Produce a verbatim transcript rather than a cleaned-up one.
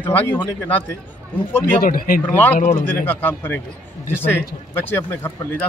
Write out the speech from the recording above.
प्रतिभागी होने के नाते उनको भी हम प्रमाण पत्र देने का काम करेंगे, जिससे बच्चे अपने घर पर ले जा।